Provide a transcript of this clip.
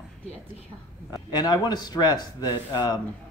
Yeah, decal. And I want to stress that.